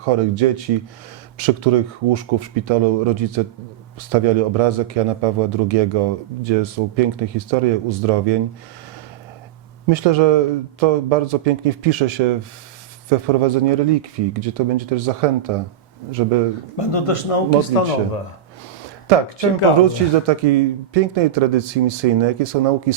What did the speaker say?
Chorych dzieci, przy których łóżku w szpitalu rodzice stawiali obrazek Jana Pawła II, gdzie są piękne historie uzdrowień. Myślę, że to bardzo pięknie wpisze się we wprowadzenie relikwii, gdzie to będzie też zachęta, żeby Będą też nauki modlić się. stanowe. Tak, chciałem Ciekawe. powrócić do takiej pięknej tradycji misyjnej, jakie są nauki.